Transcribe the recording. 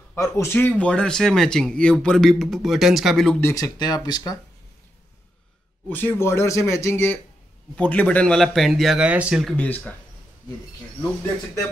और उसी बॉर्डर से मैचिंग ये ऊपर भी बटन्स का भी लुक देख सकते हैं आप इसका। उसी बॉर्डर से मैचिंग ये पोटली बटन वाला पैंट दिया गया है सिल्क बेस का। ये देखिए लुक देख सकते हैं।